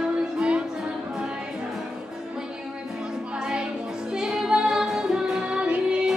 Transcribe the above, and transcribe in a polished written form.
Was ripped apart when you refused to fight. Save but I will not.